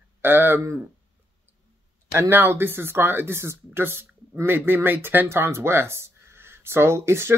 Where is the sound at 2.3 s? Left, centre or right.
Right.